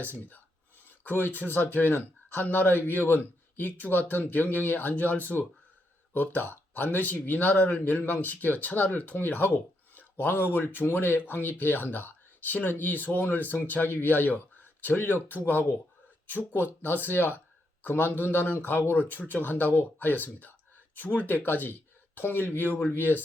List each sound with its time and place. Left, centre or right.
1.0 s speech: left